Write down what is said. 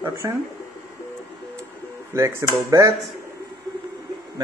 Option. Flexible bed.